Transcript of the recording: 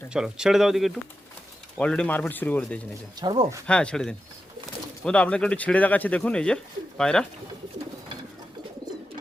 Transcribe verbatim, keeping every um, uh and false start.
চলো ছেড়ে দাও দিকে একটু, অলরেডি মারপিট শুরু করে দিয়েছে নিচে। ছাড়বো? হ্যাঁ, ছেড়ে দিন। বন্ধু, আপনাকে একটু ছেড়ে দেখাচ্ছি, দেখুন এই যে পায়রা।